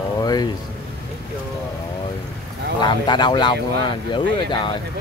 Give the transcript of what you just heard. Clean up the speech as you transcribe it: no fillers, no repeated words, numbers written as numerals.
Ôi, trời ơi, làm ta đau lòng luôn, dữ vậy trời.